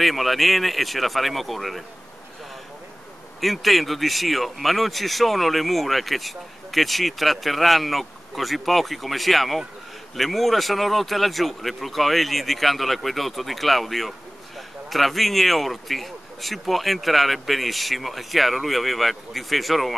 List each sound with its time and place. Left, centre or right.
0.0 s speech: centre
3.3 s speech: centre